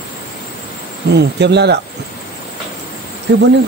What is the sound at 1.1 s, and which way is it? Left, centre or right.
Speech, right.